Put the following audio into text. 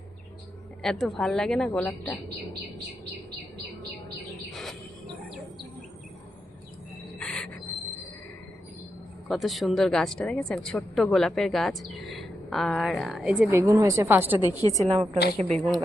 এত ভাল লাগে না গোলাপটা। কত সুন্দর গাছটা দেখেছেন, ছোট্ট গোলাপের গাছ। আর এই যে বেগুন হয়েছে, ফার্স্টে দেখিয়েছিলাম আপনাদেরকে বেগুন।